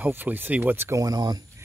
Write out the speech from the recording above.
Hopefully see what's going on.